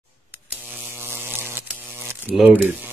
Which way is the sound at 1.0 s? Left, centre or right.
Right.